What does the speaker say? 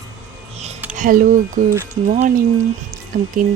Hello, good morning. നമുക്ക്.